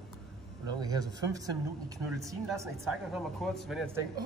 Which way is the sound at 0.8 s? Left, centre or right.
Centre.